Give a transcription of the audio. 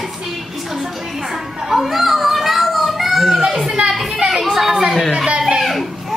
He's gonna get hurt. Oh no, oh no, oh no! Inalis na natin yung nanay sa kasal na darling.